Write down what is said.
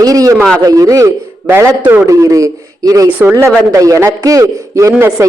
தைரியமாக இரு, பலத்தோடு இரு. இதை சொல்ல வந்த எனக்கு என்ன செய்ய